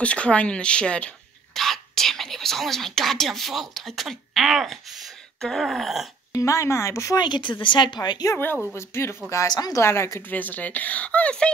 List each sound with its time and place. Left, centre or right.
0.0 s speech: centre
1.5 s speech: centre
6.3 s a woman's voice: left
7.5 s speech: left
8.0 s speech: left
8.7 s speech: left
9.3 s speech: left
9.8 s speech: left
10.2 s speech: left